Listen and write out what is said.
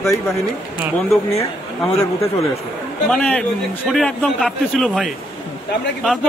বাহিনী বন্দুক নিয়ে আমাদের বুথে চলে আসলো। মানে শরীর একদম কাঁপতেছিল ভয়ে। তারপর।